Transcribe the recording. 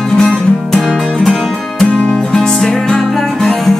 Staring at blank.